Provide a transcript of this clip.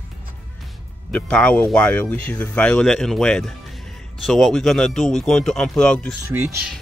The power wire, which is violet and red. So what we're gonna do, we're going to unplug the switch.